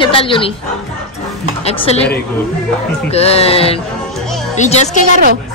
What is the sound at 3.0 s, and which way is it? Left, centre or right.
A woman's voice, centre.